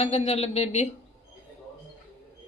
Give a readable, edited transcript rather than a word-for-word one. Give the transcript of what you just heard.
வணக்கம் சொல்லு பேபி.